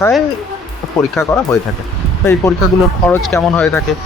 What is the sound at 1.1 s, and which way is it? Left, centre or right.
Speech, centre.